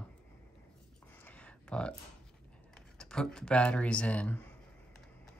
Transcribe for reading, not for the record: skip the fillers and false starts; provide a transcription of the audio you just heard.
But to put the batteries in,